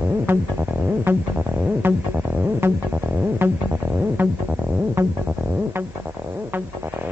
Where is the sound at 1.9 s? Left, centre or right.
Right.